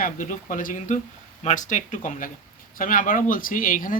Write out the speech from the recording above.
আব্দুর রউফ কলেজে কিন্তু মার্কসটা একটু কম লাগে। সো আমি আবারও বলছি, এইখানে।